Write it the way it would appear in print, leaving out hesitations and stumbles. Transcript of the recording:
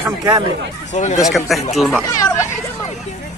كامل. بدات كطيح الظلمة.